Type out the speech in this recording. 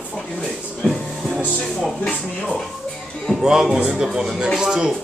Fucking Knicks, man. And the shit gonna piss me off. Bron gonna end up on the Knicks too.